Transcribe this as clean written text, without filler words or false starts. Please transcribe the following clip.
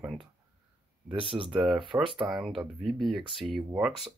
This is the first time that VBXE works